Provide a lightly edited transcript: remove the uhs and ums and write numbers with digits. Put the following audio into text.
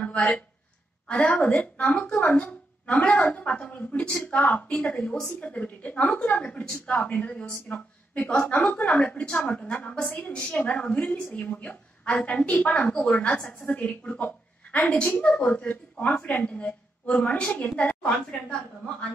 நம்புவாரு. அதாவது நமக்கு வந்து நம்மளை வந்து மத்தவங்களுக்கு பிடிச்சிருக்கா அப்படின்றத யோசிக்கிறத விட்டுட்டு நமக்கு நம்மளை பிடிச்சிருக்கா அப்படின்றத யோசிக்கணும். Because நமக்கு நம்மளை பிடிச்சா மட்டும்தான் நம்ம செய்யற விஷயங்களை நம்ம விரும்பி செய்ய முடியும். அது கண்டிப்பா நமக்கு ஒரு நாள் சக்சஸ் தேடி கொடுக்கும். அண்ட் ஜின்னை பொறுத்த வரைக்கும் கான்ஃபிடென்ட்டுங்க. ஒரு மனுஷன் எந்த அளவுக்கு கான்ஃபிடென்ட்டா இருக்கணுமோ அந்த